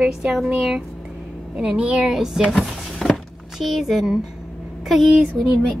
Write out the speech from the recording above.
Down there, and in here is just cheese and cookies. We need to make